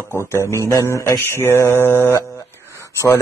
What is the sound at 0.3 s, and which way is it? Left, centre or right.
Mantra, left.